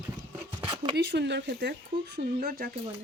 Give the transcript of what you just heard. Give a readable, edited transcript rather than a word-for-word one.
খুবই সুন্দর খেতে, খুব সুন্দর যাকে বলে।